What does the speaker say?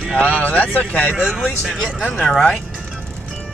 Oh, that's okay. But at least you're getting in there, right?